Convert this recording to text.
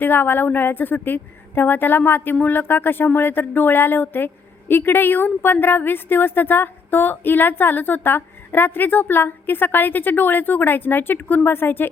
गावाला उन्हाळ्याच्या सुट्टीत, तेव्हा त्याला मातीमुळं का कशामुळे तर डोळे आले होते. इकडे येऊन 15-20 दिवस त्याचा तो इलाज चालूच होता. रात्री झोपला की सकाळी त्याचे डोळेच उघडायचे नाही, चिटकून बसायचे.